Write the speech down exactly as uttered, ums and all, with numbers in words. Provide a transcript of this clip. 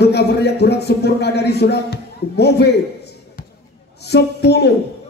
Cover yang kurang sempurna dari seorang Movic. Sepuluh.